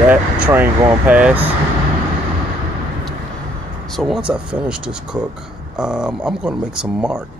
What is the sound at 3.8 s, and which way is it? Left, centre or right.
Speech, centre.